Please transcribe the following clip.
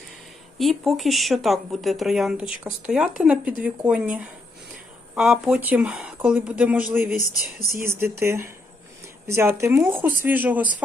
І поки що так буде трояндочка стояти на підвіконні. А потім, коли буде можливість з'їздити, взяти моху свіжого.